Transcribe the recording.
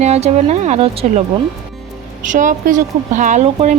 নেওয়া যাবে না। আর হচ্ছে লবণ। সব কিছু খুব ভালো করে।